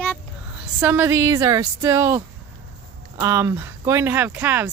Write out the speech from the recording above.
Some of these are still going to have calves.